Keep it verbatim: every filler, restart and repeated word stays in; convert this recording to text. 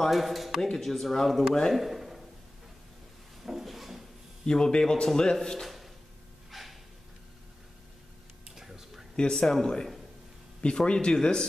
Five linkages are out of the way. You will be able to lift the assembly. Before you do this,